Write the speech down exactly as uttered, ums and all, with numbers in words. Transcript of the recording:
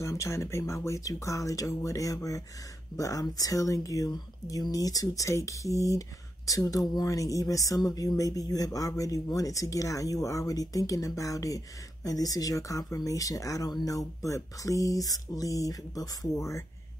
I'm trying to pay my way through college or whatever. But I'm telling you, you need to take heed to the warning. Even some of you, maybe you have already wanted to get out and you were already thinking about it, and this is your confirmation. I don't know, but please leave before